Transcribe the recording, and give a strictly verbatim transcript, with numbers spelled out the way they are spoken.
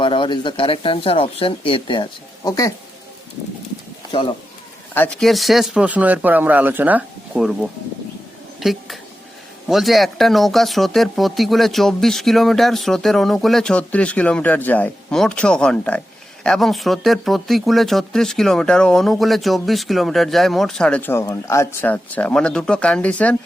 Per hour is the correct answer, option A তে আছে। ওকে, চলো, আজকের শেষ প্রশ্ন, এরপর আমরা আলোচনা করব। ঠিক বলছে, একটা নৌকা স্রোতের প্রতিকূলে চব্বিশ কিলোমিটার, স্রোতের অনুকূলে ছত্রিশ কিলোমিটার যায় মোট ছ ঘন্টায় এবং স্রোতের প্রতিকূলে ছত্রিশ কিলোমিটার ও অনুকূলে চব্বিশ কিলোমিটার যায় মোট সাড়ে ছ ঘন্টা। আচ্ছা আচ্ছা মানে দুটো কন্ডিশন।